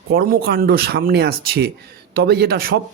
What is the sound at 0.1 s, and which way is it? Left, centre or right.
Speech, right.